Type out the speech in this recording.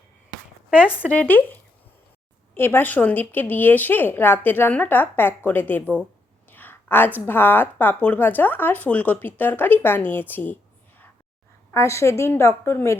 ব্যাস রেডি। এবার সন্দীপকে দিয়ে এসে রাতের রান্নাটা প্যাক করে দেব। আজ ভাত, পাঁপড় ভাজা আর ফুলকপির তরকারি বানিয়েছি। আর সেদিন ডক্টর।